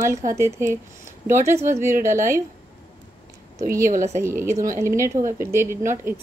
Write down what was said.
खाते थे। Daughters was buried alive, तो ये वाला सही है, ये दोनों एलिमिनेट हो गए। फिर they did not.